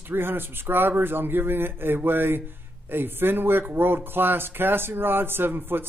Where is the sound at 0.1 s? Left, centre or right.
Right.